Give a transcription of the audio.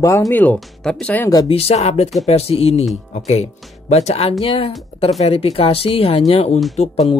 Balmi loh, tapi saya nggak bisa update ke versi ini. Oke, bacaannya terverifikasi hanya untuk pengguna.